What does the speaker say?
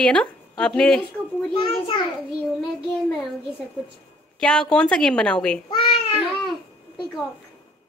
है ना आपने? मैं इसको पूरी कर रही हूँ, मैं गेम बनाऊंगी सब कुछ। क्या, कौन सा गेम बनाओगे? मैं पीकॉक।